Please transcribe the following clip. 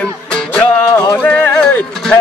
Can ey.